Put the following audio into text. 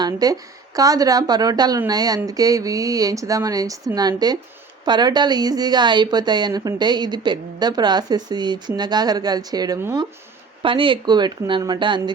అంటే, కాదురా పరోటాలు ఉన్నాయి అందుకే ఇవి వేయించుదామని వేయించుతున్నా అంటే, పరోటాలు ఈజీగా అయిపోతాయి అనుకుంటే ఇది పెద్ద ప్రాసెస్. ఈ చిన్న కాకరకాయలు చేయడము పని ఎక్కువ పెట్టుకున్నాను అనమాట. అందుకే.